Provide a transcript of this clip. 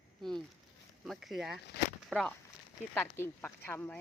นี่ มะเขือเปราะที่ตัดกิ่งปักชำไว้